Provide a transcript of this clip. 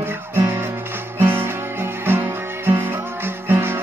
(no speech)